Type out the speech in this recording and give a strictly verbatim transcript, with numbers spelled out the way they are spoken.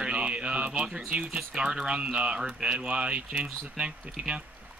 Alrighty, uh, Voltrix, you just guard around uh, our bed while he changes the thing, if you can.